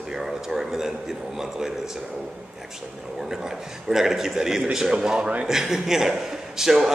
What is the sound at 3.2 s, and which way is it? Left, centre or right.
A man's voice, centre.